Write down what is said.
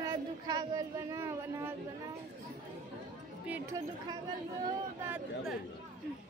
दुखा गइल बना बनावत बनावत पीठो दुखा गइल बा दादा।